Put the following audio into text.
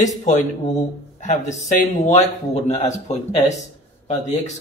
This point will have the same y coordinate as point S, but the x